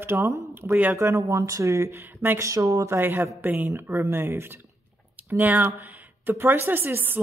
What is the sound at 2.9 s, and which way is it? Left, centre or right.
Speech, right.